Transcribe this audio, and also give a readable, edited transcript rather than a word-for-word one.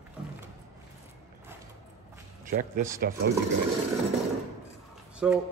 Check this stuff out, you guys. So